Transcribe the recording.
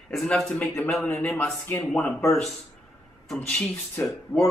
Is enough to make the melanin in my skin want to burst. From chiefs to